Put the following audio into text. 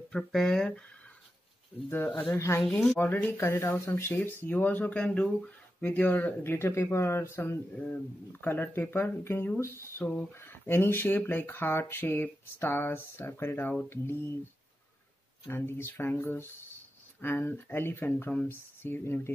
Prepare the other hanging. Already cut it out some shapes. You also can do with your glitter paper or some colored paper you can use. So any shape like heart shape, stars, I've cut it out, leaves, and these triangles, and elephant from invitation.